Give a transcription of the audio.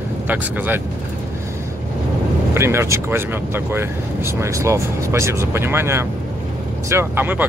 Так сказать, примерчик возьмет такой с моих слов. Спасибо за понимание. Все, а мы погнали.